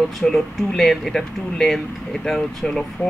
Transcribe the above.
হচ্ছে হলো 2 লেন্থ, এটা 2 লেন্থ, এটা হচ্ছে হলো 4।